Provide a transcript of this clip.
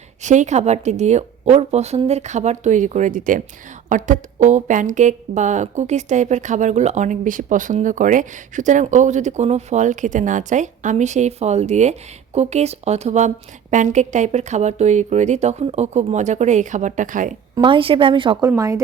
সেই খাবারটি দিয়ে ওর পছন্দের খাবার তৈরি করে দিতে। অর্থাৎ ও প্যানকেক বা কুকিজ টাইপের খাবারগুলো অনেক বেশি পছন্দ করে। সুতরাং ও যদি কোনো ফল খেতে না চায়, আমি সেই ফল দিয়ে কুকিজ অথবা প্যানকেক টাইপের খাবার তৈরি করে দিই, তখন ও খুব মজা করে এই খাবারটা খায়। মা হিসেবে আমি সকল মায়েদের